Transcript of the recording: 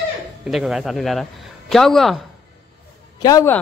देखो गाइस आदमी ला रहा है। क्या हुआ, क्या हुआ?